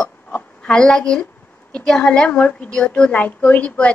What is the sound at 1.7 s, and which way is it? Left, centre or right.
A woman's voice, centre.